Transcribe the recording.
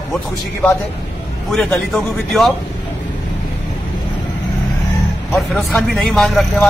बहुत खुशी की बात है, पूरे दलितों को भी दियो आप। और फिरोज खान भी नहीं मांग रखने वाला।